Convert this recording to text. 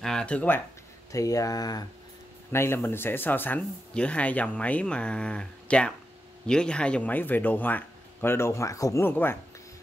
Thưa các bạn, thì nay là mình sẽ so sánh giữa hai dòng máy mà chạm, giữa hai dòng máy về đồ họa, gọi là đồ họa khủng luôn các bạn.